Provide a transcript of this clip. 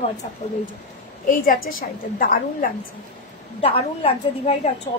WhatsApp করবে। এই যাচ্ছে শাড়িটা, দারুণ লাগছে, দারুণ লাগছে দিভাইটা।